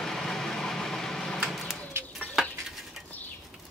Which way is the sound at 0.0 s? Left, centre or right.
Centre.